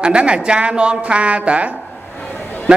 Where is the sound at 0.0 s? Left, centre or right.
Centre.